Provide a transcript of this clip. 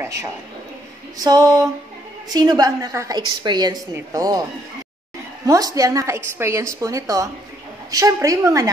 So, sino ba ang nakaka-experience nito? Mostly, ang naka-experience po nito, syempre, yung mga